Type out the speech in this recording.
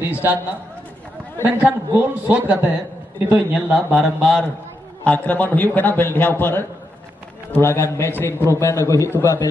Start ना मेनखान गोल शोध कते नितो नेलदा बारंबार आक्रमण हुयुग कना बेलडिया ऊपर। थोड़ा गान मैच रे इंप्रूवमेंट अगु हुयुग।